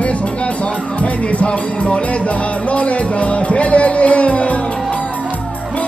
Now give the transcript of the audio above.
Sanq gar sanq, paer nyiq sanq lawq laer zaq lawr laer zaq taer laer le.